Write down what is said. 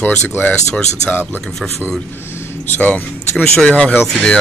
Towards the glass, towards the top, looking for food. So it's going to show you how healthy they